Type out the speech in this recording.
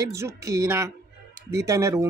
Zucchina di Tenerum.